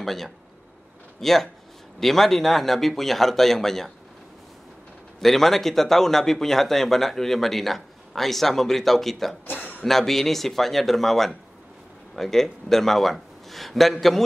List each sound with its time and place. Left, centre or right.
0.0 s speech: centre
5.2 s speech: centre
9.5 s a sound: left
9.8 s speech: centre